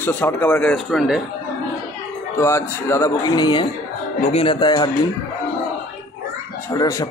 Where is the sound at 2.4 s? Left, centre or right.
Centre.